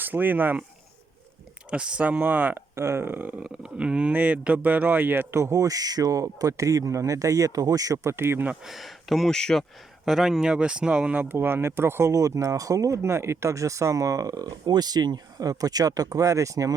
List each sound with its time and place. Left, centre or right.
0.0 s speech: right
1.7 s a man's voice: centre
2.7 s speech: right
3.4 s speech: centre
4.1 s a man's voice: right
5.5 s speech: right
8.1 s speech: right
8.6 s speech: centre
10.1 s speech: centre; by 11.3 s right
11.3 s speech: right